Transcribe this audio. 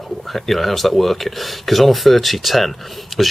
You know, how's that working? Because on a 3010, as